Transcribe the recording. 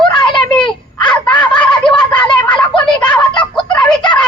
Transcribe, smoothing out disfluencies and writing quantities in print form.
राहिले मी. आज 10-12 दिवस झाले, मला कोणी गावातला कुत्रा विचारायला.